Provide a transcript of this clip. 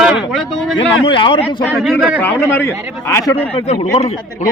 ನಮ್ಮ ಯಾವ ಪ್ರಾಬ್ಲಮ್ ಯಾರಿಗೆ ಆಶೆ ಕಲ್ತಾರೆ ಹುಡುಗರಿಗೆ.